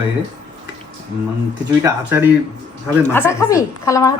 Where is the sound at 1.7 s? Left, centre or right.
Centre.